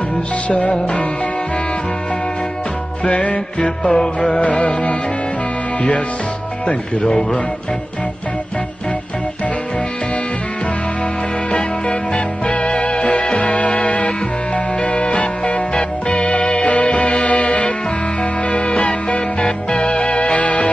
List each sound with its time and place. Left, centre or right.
0.5 s music: left
3.1 s music: left
13.4 s music: left